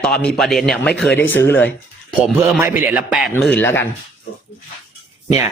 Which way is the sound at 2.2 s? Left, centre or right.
Centre.